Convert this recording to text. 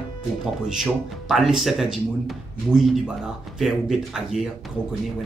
pou pran pozision, pa les sertin dimoun mouy deba la, fer ou get ayer, kan ou kone ou